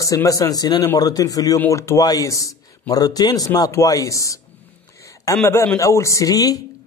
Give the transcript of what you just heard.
اغسل مثلا سناني مرتين في اليوم، أقول twice، مرتين اسمها twice. اما بقى من أول 3.